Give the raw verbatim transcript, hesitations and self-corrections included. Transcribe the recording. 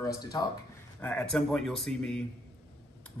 For us to talk. Uh, at some point, you'll see me.